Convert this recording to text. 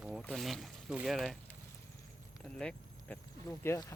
โอ้ต้นนี้ลูกเยอะเลย ต้นเล็กแต่ลูกเยอะครับ